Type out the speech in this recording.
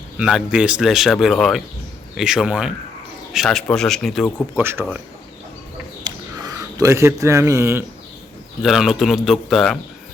নাক দিয়ে শ্লেষ্মা বের হয়। এই সময় শ্বাস প্রশ্বাস নিতেও খুব কষ্ট হয়। তো এক্ষেত্রে আমি যারা নতুন উদ্যোক্তা,